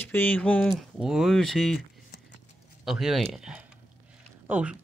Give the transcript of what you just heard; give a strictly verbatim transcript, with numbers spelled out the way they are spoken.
People, where is he? Oh, here he is. Oh,